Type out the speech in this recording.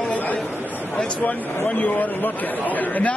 That's one you ought to look at. And now.